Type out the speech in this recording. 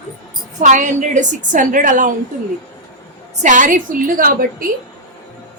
500, 600 అలా ఉంటుంది. శారీ ఫుల్ కాబట్టి.